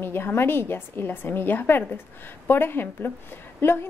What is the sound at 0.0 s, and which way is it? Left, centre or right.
A woman's voice, left.